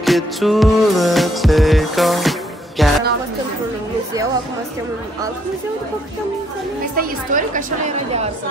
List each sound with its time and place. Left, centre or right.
0.0 s music: centre
7.0 s a woman's voice: right